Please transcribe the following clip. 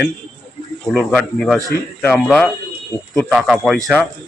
হুলোরঘাট নিবাসী। আমরা উক্ত টাকা পয়সা।